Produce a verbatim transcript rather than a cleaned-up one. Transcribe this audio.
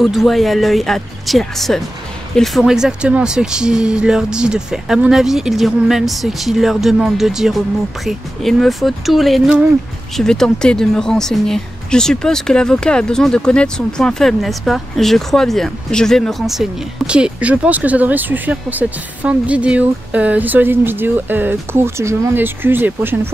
Au doigt et à l'œil à Tillerson. Ils feront exactement ce qu'il leur dit de faire. À mon avis, ils diront même ce qu'il leur demande de dire au mot près. Il me faut tous les noms. Je vais tenter de me renseigner. Je suppose que l'avocat a besoin de connaître son point faible, n'est-ce pas? Je crois bien. Je vais me renseigner. Ok, je pense que ça devrait suffire pour cette fin de vidéo. Euh, si ça aurait été une vidéo euh, courte, je m'en excuse et la prochaine fois.